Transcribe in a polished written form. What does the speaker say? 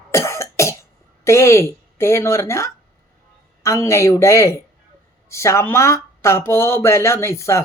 തേ, തേ എന്ന് പറഞ്ഞാൽ അങ്ങയുടെ, ശമ തപോബല നിസ്സഹ.